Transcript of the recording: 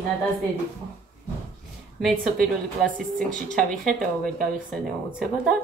ნატას დედიკო. მეცო პირველი კლასის წიგნში ჩავიხედეო, ვერ გავიხსენეო უცებო და.